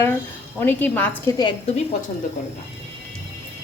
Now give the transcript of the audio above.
অনেকেই মাছ খেতে একদমই পছন্দ করে না।